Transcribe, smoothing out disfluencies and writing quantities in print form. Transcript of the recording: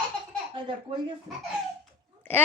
আচ্ছা, কই গেছে?